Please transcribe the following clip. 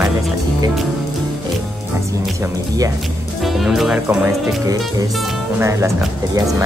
Así que así inicio mi día en un lugar como este, que es una de las cafeterías más